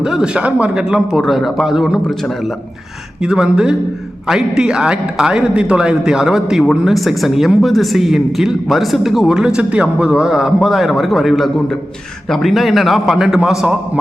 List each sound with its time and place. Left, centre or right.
0.0 s a man's voice: centre
3.2 s a man's voice: centre